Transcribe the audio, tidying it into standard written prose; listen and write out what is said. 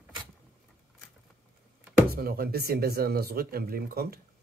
Dass man auch ein bisschen besser an das Rückemblem kommt.